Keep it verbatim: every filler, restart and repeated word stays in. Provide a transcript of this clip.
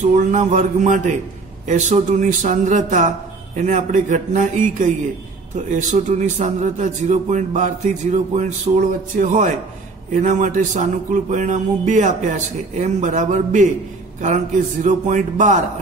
સોળના વર્ગ માટે એસઓ ટુની સાંદ્રતા, એને આપણે ઘટના ઈ કહીએ, તો એસઓ ટુની સાંદ્રતા ઝીરો પોઈન્ટ બારથી ઝીરો પોઈન્ટ સોળ વચ્ચે હોય એના માટે સાનુકૂળ પરિણામો બે આપ્યા છે, એમ બરાબર બે, કારણ કે ઝીરો પોઈન્ટ બાર.